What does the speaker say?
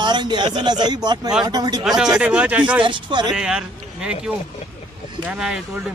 R&D, as soon as I bought my automatic watch, I told, searched for it. अरे यार मैं क्यों? Then I told him.